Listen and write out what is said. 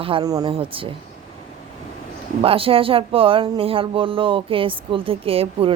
পাহাড় মনে হচ্ছে। বাসায় আসার পর নেহাল বলল ওকে স্কুল থেকে পুরো।